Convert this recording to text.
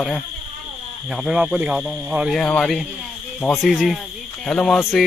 यहाँ पे मैं आपको दिखाता हूँ। और ये हमारी मौसी जी, हेलो मौसी।